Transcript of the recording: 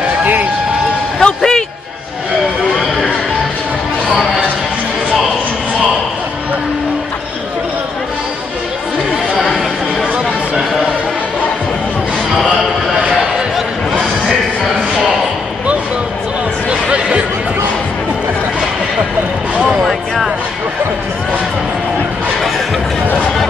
Go Pete! Oh my God.